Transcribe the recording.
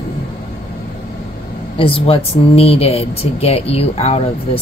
Is what's needed to get you out of this.